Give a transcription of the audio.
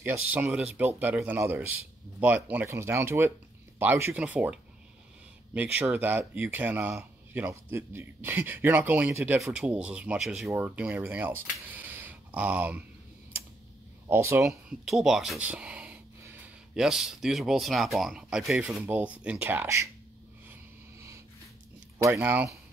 Yes, some of it is built better than others, but when it comes down to it, buy what you can afford. Make sure that you can, you're not going into debt for tools as much as you're doing everything else. Also, toolboxes. Yes, these are both Snap-on. I pay for them both in cash. Right now,